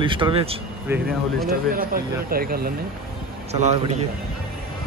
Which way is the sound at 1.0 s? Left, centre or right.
Right.